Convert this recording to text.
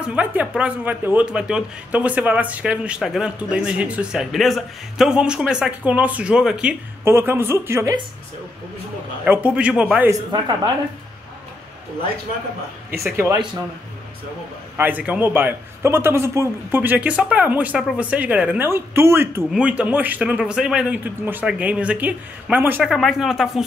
Vai ter a próxima, vai ter outro, vai ter outro. Então você vai lá, se inscreve no Instagram, tudo aí nas redes sociais, beleza? Então vamos começar aqui com o nosso jogo aqui. Colocamos o... Que jogo é esse? Esse é o PUBG Mobile. É o PUBG Mobile. Esse vai acabar, né? O Lite vai acabar. Esse aqui é o Lite, não, né? Esse é o Mobile. Ah, esse aqui é o Mobile. Então botamos o PUBG aqui só pra mostrar pra vocês, galera. Não é o intuito muito mostrando pra vocês, mas não é o intuito de mostrar games aqui, mas mostrar que a máquina ela tá funcionando.